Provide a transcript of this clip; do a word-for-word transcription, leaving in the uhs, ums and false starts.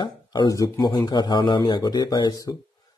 আৰু যুগ্ম সংখ্যাৰ ধাৰণা আমি আগতেই পাই আহিছোঁ।